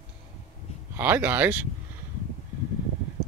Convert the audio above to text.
Hi, guys.